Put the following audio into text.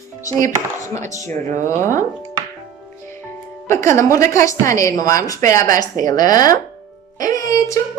Şimdi yapıştırıcımı açıyorum. Bakalım burada kaç tane elma varmış, beraber sayalım. Evet, çok